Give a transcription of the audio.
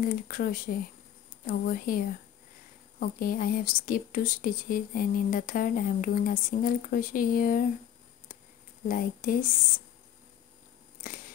Crochet over here. Okay, I have skipped 2 stitches, and in the third I am doing a single crochet here like this.